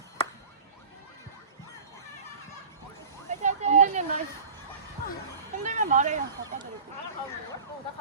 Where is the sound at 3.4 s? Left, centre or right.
Right.